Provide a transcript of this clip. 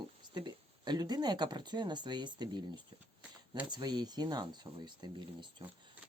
Людина, яка працює над своєю стабільністю, над своєю фінансовою стабільністю.